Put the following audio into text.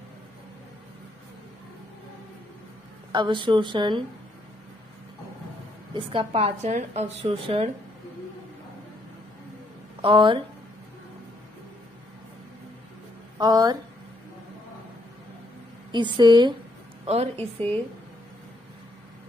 अवशोषण, इसका पाचन, अवशोषण और इसे।